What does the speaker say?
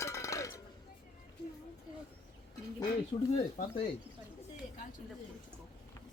ஏய், சுடுது பார்த்தே.